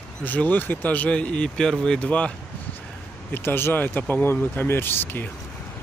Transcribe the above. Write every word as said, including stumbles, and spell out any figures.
Жилых этажей, и первые два этажа это, по-моему, коммерческие.